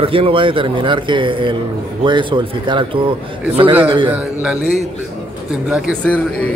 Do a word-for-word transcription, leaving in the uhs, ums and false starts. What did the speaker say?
¿Quién lo va a determinar que el juez o el fiscal actuó de manera Eso la, indebida? La, la ley tendrá que ser... Eh,